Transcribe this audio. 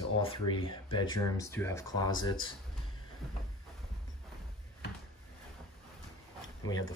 All three bedrooms do have closets. And we have the